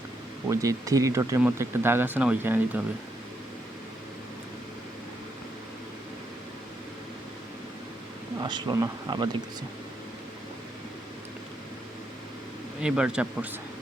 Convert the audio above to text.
ওই যে থ্রি ডটের মতো একটা দাগ আছে না, ওইখানে দিতে হবে। আসলো না, আবার দেখতেছি। এবার চাপ পড়ছে।